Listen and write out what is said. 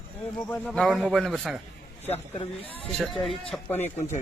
नाव आणि mobile number सांगा. 7620465639.